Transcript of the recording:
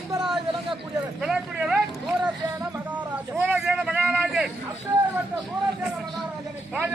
நண்பராய் விளங்கக்கூடியவர் சூரசேன மகாராஜன். சூரசேன மகாராஜன். அப்பேற்பட்ட சூரசேன மகாராஜனுக்கு.